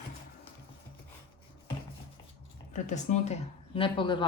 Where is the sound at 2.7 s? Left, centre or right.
Centre.